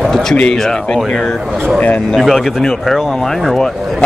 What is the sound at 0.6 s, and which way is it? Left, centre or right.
Speech, centre.